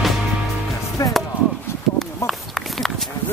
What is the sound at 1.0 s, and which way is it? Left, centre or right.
Music, left.